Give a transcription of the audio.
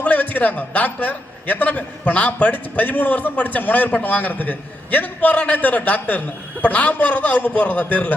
அவங்களே வச்சுக்கிறாங்க. டாக்டர் எத்தனை பேர்? இப்போ நான் படித்து 13 வருஷம் படித்தேன் முனைவர் பட்டம் வாங்குறதுக்கு. எதுக்கு போடுறானே தெரியல டாக்டர்னு. இப்போ நான் போடுறதா அவங்க போடுறதா தெரியல.